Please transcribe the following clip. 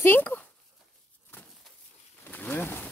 5.